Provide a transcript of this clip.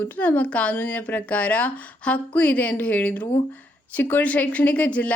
ನಮ್ಮ ಕಾನೂನಿನ ಪ್ರಕಾರ ಹಕ್ಕು ಇದೆ ಎಂದು ಹೇಳಿದರು. ಚಿಕ್ಕೋಡಿ ಶೈಕ್ಷಣಿಕ ಜಿಲ್ಲಾ.